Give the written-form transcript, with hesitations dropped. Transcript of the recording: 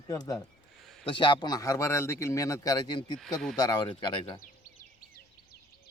करतात तशी आपण हरभऱ्याला देखील मेहनत करायची आणि तितकंच उतार आवरेज काढायचा.